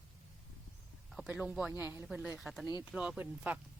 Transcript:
เอาไปลงบ่อใหญ่ให้เพิ่นเลยค่ะ ตอนนี้รอเพิ่นฟัก